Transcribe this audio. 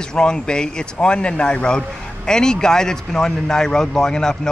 Rong Bay. It's on Nanai Road. Any guy that's been on Nanai Road long enough